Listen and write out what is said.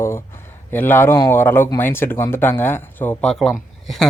எல்லோரும் ஓரளவுக்கு மைண்ட் செட்டுக்கு வந்துட்டாங்க. ஸோ பார்க்கலாம்.